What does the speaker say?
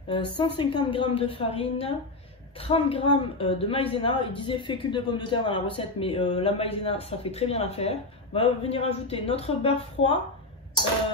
150 g de farine, 30 g de maïzena. Il disait fécule de pomme de terre dans la recette, mais la maïzena, ça fait très bien l'affaire. On va venir ajouter notre beurre froid.